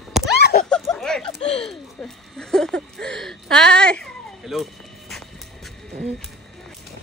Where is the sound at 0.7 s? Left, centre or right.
Centre.